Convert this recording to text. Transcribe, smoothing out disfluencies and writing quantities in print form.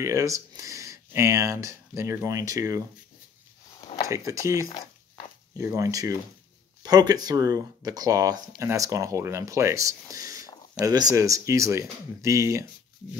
Is. And then you're going to take the teeth, you're going to poke it through the cloth, and that's going to hold it in place. Now this is easily the